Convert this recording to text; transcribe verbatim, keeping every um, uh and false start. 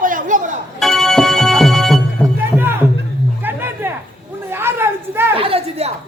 போயா, உள்ள போடா. கண்ணாடி, உன்னை யார் அடிச்சதா? யார் அடிச்சதா?